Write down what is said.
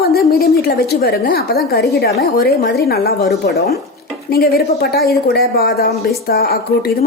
வந்து மீடியம் ஹீட்டில் வச்சு வருங்க. அப்போ தான் கருகிடாமல் ஒரே மாதிரி நல்லா வறுபடும். நீங்கள் விருப்பப்பட்டால் இது கூட பாதாம், பிஸ்தா, அக்ரூட் இது.